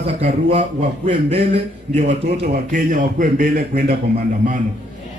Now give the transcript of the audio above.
Karua wakuwe mbele, ndio watoto wa Kenya wakuwe mbele kwenda kwa maandamano.